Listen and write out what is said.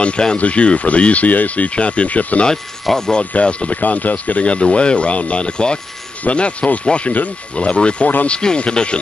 On Kansas U for the ECAC Championship tonight. Our broadcast of the contest getting underway around 9 o'clock. The Nets host Washington. We'll have a report on skiing conditions.